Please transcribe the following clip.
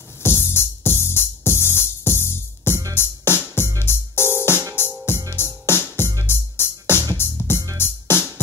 (no speech)